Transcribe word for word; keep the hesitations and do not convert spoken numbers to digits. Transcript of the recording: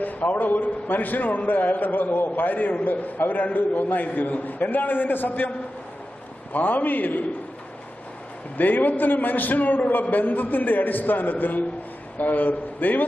അവിടെ ഒരു മനുഷ്യനുണ്ട്, അയാളുടെ ഭ- ഭാര്യയുണ്ട്, അവർ രണ്ടുപേരും ഒന്നായിത്തീരുന്നു. എന്താണ് ഇതിന്റെ സത്യം? ഭാവിയിൽ ദൈവത്തിന് മനുഷ്യനോടുള്ള ബന്ധത്തിന്റെ അടിസ്ഥാനത്തിൽ ആ, ദൈവ.